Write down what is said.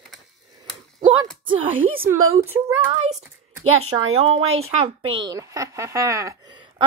What? He's motorized? Yes, I always have been. Ha ha ha.